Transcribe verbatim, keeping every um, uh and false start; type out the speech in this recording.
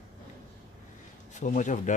So much of dirt.